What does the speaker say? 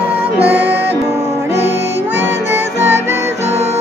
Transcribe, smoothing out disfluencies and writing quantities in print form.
That morning when this life is